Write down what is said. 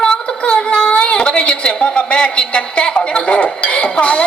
ร้องทุกคืนเลย ผมก็ได้ยินเสียงพ่อกับแม่กินกันแจ๊ะ เอาเถอะลูก พอแล้ว